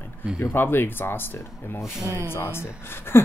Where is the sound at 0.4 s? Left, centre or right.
Left.